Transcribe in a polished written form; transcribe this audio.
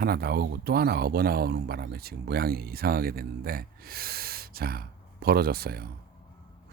하나 나오고 또 하나 업어 나오는 바람에 지금 모양이 이상하게 됐는데, 자, 벌어졌어요.